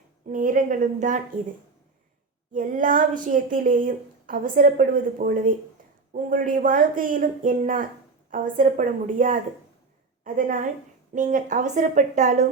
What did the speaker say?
நேரங்களும் தான் இது. எல்லா விஷயத்திலேயும் அவசரப்படுவது போலவே உங்களுடைய வாழ்க்கையிலும் என்னால் அவசரப்பட முடியாது. அதனால் நீங்கள் அவசரப்பட்டாலும்.